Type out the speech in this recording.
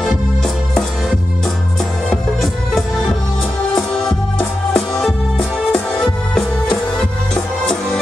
(no speech)